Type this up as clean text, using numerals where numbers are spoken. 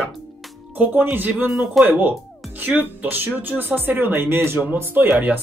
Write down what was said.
ここに自分の声をキュッと集中させるようなイメージを持つとやりやすい。